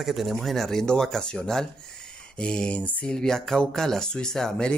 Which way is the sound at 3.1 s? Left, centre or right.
Centre.